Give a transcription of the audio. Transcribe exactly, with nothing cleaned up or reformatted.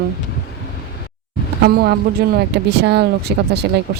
আম্মু আব্বুর জন্য একটা বিশাল নকশি কাঁথা সেলাই করছে।